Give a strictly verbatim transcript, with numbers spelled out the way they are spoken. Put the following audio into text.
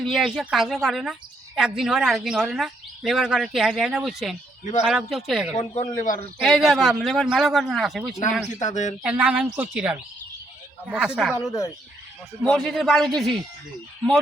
নিয়ে এসে কাজও করে না, একদিন হয় আরেকদিন হয় না, লেবার করে টেহা দেয় না, বুঝছেন? লেবার- খারাপ তো চলে গেল। কোন কোন লেবার? এই যে বাপ, লেবার মেলা ঘটনা আছে, বুঝছেন? নাম কি তাদের? এর নাম আমি করছি না। আচ্ছা, মসজিদের বালু দিছি। জি।